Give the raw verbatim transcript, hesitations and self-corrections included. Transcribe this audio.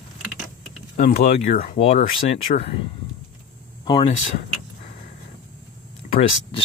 Unplug your water sensor harness. Press just